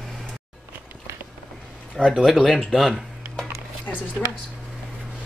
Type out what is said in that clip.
All right, the leg of lamb's done. As is the rice.